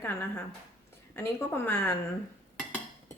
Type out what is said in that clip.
กันนะคะ อันนี้ก็ประมาณ